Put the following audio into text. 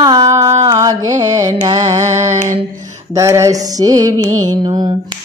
लागे नैन दरस बीनु।